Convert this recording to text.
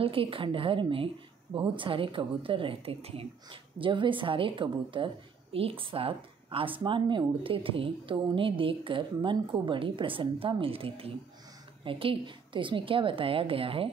के खंडहर में बहुत सारे कबूतर रहते थे। जब वे सारे कबूतर एक साथ आसमान में उड़ते थे तो उन्हें देखकर मन को बड़ी प्रसन्नता मिलती थी। ओके, तो इसमें क्या बताया गया है?